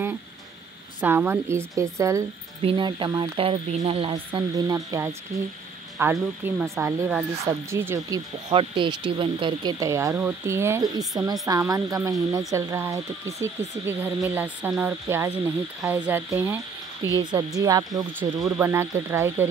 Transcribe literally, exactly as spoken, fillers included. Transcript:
सावन special बिना टमाटर, बिना लहसुन, बिना प्याज की आलू की मसाले वाली सब्जी, जो कि बहुत टेस्टी बन करके तैयार होती है। तो इस समय सावन का महीना चल रहा है, तो किसी किसी के घर में लहसुन और प्याज नहीं खाए जाते हैं, तो ये सब्जी आप लोग ज़रूर बना के ट्राई करिए।